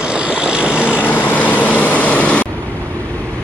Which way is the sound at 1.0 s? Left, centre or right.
Left.